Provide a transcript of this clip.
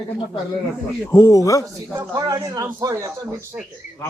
हो का? सीताफळ आणि रामफळ याचा मिक्स आहे.